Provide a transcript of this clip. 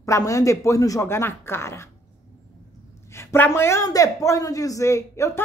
Pra amanhã depois não jogar na cara. Pra amanhã depois não dizer, eu